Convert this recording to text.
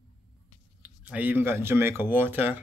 I even got Jamaica water.